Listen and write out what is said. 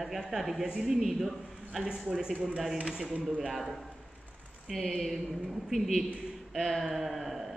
Realtà degli asili nido alle scuole secondarie di secondo grado. Quindi